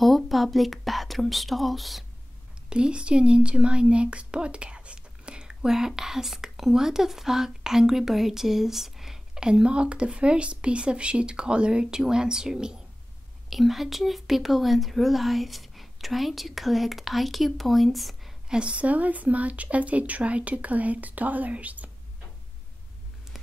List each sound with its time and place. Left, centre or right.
0.0 s a woman's voice: centre
2.7 s speech: centre
13.5 s speech: centre
18.5 s speech: right